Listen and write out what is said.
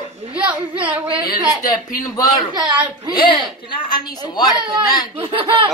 Yeah, it's that peanut butter. Yeah, I need some water, cause now.